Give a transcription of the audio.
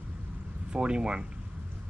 41.